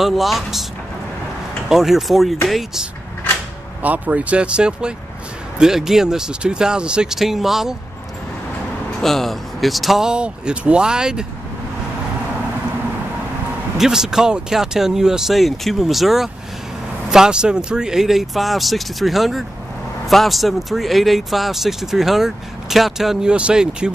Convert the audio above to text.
Unlocks on here for your gates. Operates that simply. Again, this is 2016 model. It's tall, it's wide. Give us a call at Cowtown USA in Cuba, Missouri. 573-885-6300. 573-885-6300. Cowtown USA in Cuba.